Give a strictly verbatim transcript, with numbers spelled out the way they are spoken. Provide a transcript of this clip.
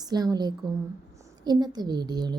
അസ്സലാമു അലൈക്കും. ഇന്നത്തെ വീഡിയോയിൽ